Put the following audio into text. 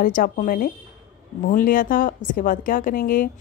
सारी चाप को मैंने भून लिया था। उसके बाद क्या करेंगे,